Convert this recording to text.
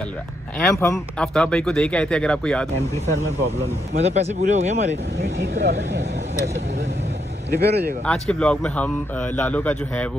चल रहा है। एम्प हम आफ्ताब भाई को दे के आए थे, अगर आपको याद। एम्पलीफायर में प्रॉब्लम है, मतलब पैसे पूरे हो गए हमारे? नहीं, ठीक करा लेते हैं, पैसे पूरे नहीं, रिपेयर हो जाएगा। आज के ब्लॉग में हम लालो का जो है वो।